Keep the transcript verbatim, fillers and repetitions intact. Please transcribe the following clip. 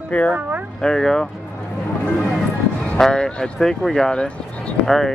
Here. There you go. All right, I think we got it. All right.